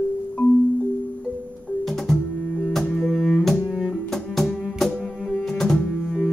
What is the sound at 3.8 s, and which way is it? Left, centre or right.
Music, centre.